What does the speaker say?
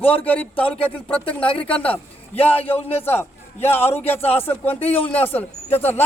गोरगरीब तालुक्यातील प्रत्येक नागरिकांना या योजनेचा, या आरोग्याचा असेल, कोणतीही योजना असेल, त्याचा लाभ.